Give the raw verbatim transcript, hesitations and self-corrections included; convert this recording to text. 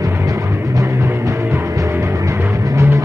(no speech)